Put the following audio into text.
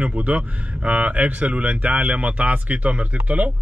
Būdu, Excelų lentelėm, ataskaitom ir taip toliau.